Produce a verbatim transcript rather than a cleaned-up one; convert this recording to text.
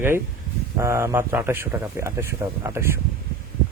জায়গায় মাত্র আঠাশশো টাকা, আঠাশশো টাকা, আঠাশশো।